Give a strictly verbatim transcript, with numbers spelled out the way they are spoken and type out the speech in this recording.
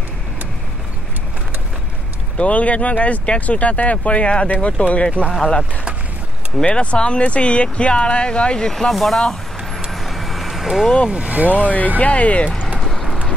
Toll gate में guys tax उठाते हैं, पर यहाँ देखो टोल गेट में हालत। मेरे सामने से ये क्या आ रहा है गाइस, इतना बड़ा, ओह बॉय क्या है ये।